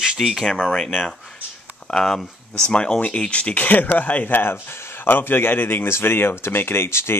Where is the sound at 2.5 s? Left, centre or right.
Centre; by 5.0 s left.